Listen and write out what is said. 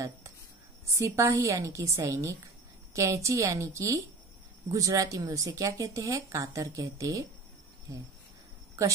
सिपाही यानी कि सैनिक, कैंची यानी कि गुजराती में उसे क्या कहते हैं? कातर कहते हैं।